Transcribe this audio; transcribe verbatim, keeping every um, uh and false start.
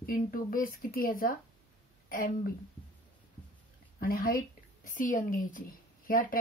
Into base किती याचा? M B आणि height C N घ्यायची. ह्या.